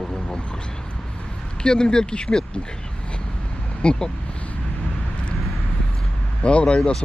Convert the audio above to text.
Powiem wam, kurde. Taki jeden wielki śmietnik. No. Dobra, idę sobie.